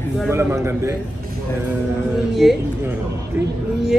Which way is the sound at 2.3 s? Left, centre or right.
Centre.